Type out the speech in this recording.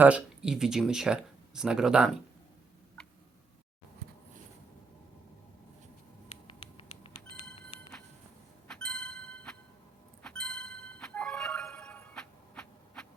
I widzimy się z nagrodami.